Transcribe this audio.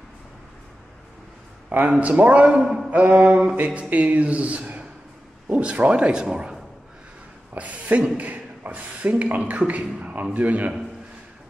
And tomorrow, it is... Oh, it's Friday tomorrow. I think I'm cooking. I'm doing a